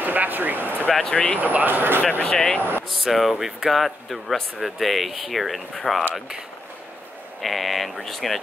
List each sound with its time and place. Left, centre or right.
0.0 s a sound: right
1.1 s speech: left
1.4 s speech: right
2.2 s speech: centre
2.9 s speech: centre
7.4 s speech: centre